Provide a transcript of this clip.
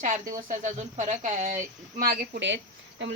4 दिवसाचा अजून फरक आहे, मागे पुढे आहेत. त्यामुळे.